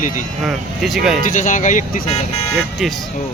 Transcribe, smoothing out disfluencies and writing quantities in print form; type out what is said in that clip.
ती. हां, तिची काय? तिचं सांगा 31,000. 31. हो.